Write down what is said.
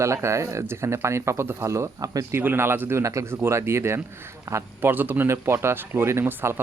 এলাকায় যেখানে পানির প্রাপ্যতা ভালো, আপনি টিউবওয়েলের নালা যদি নারকেল গাছের গোড়ায় দিয়ে দেন আর পর্যাপ্ত পরিমাণে পটাশ, ক্লোরিন এবং সালফার।